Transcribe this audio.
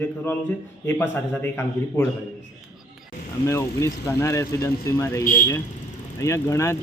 કરવાનું છે, એ પણ સાથે સાથે એ કામગીરી પૂર્ણ થઈ જશે. અમે 19 કાના રેસિડેન્સીમાં રહીએ છીએ. અહીંયા ઘણા.